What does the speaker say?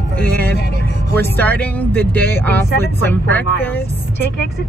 And we're starting the day off with some breakfast. Take exit.